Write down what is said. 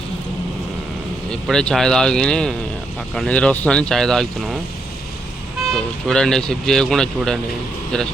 ఇప్పుడే చాయ్ తాగి అక్కడ నిద్ర వస్తుందని చాయ్ తాగుతున్నాం. సో చూడండి, స్కిప్ చేయకుండా చూడండి జర.